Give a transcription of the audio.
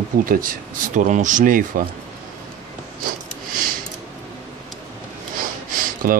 Путать сторону шлейфа. Когда